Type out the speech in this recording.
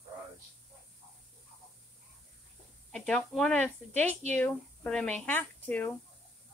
I don't want to sedate you, but I may have to.